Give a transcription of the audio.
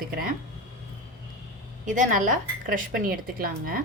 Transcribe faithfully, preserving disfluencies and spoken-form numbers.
எடுத்துக்கிறேன். இதை நல்லா க்ரஷ் பண்ணி எடுத்துக்கலாங்க.